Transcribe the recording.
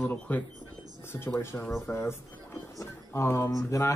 Little quick situation real fast. Then I